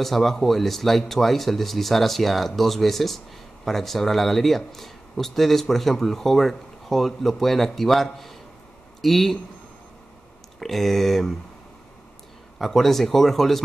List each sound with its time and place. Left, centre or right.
0.0 s speech: centre
10.6 s speech: centre
12.5 s speech: centre